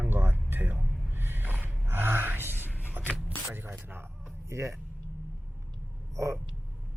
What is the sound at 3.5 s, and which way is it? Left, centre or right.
Speech, right.